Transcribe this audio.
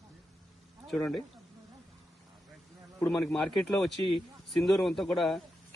చూడండి, ఇప్పుడు మనకి మార్కెట్లో వచ్చి సింధూరం అంతా కూడా.